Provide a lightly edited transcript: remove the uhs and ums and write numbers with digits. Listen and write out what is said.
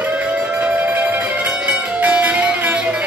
(no speech)